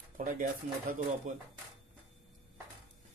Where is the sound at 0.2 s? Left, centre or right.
Right.